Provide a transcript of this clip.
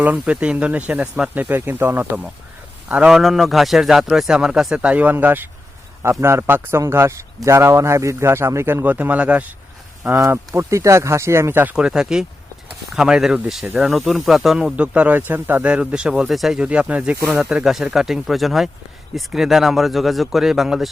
ফলন পেতে Indonesian smart Napier কিন্তু অন্যতম। আরও অন্যান্য ঘাসের জাত রয়েছে আমার কাছে, তাইওয়ান ঘাস, আপনার পাকচং ঘাস, জারাওয়ান হাইব্রিড ঘাস, আমেরিকান গুয়াতেমালা ঘাস, প্রতিটা ঘাসই আমি চাষ করে থাকি খামারিদের উদ্দেশ্যে। যারা নতুন পুরাতন উদ্যোক্তা রয়েছেন তাদের উদ্দেশ্যে বলতে চাই, যদি আপনার যে কোনো জাতের ঘাসের কাটিং প্রয়োজন হয়, স্ক্রিনে দেওয়া নাম্বারে যোগাযোগ করে বাংলাদেশের।